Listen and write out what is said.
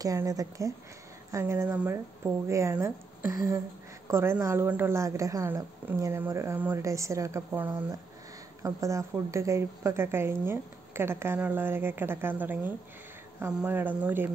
ഒക്കെയാണ് ഇതൊക്കെ. അങ്ങനെ നമ്മൾ പോവുകയാണ്. കുറേ നാളുകൊണ്ടുള്ള ആഗ്രഹമാണ് ഇങ്ങനെ മുരുഡേശ്വരമൊക്കെ പോകണമെന്ന്. അപ്പോൾ ആ ഫുഡ് കഴിപ്പൊക്കെ കഴിഞ്ഞ് കിടക്കാനുള്ളവരൊക്കെ കിടക്കാൻ തുടങ്ങി. അമ്മ കിടന്നു.